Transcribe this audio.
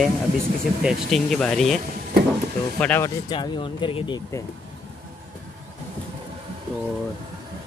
अब इसकी सिर्फ टेस्टिंग की बारी है, तो फटाफट से चाबी ऑन करके देखते हैं। तो।